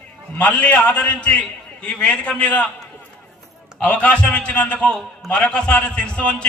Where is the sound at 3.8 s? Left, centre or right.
Centre.